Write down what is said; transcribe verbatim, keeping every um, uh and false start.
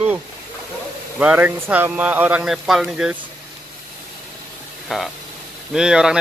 Bareng sama orang Nepal nih guys. Ha. Nih orang.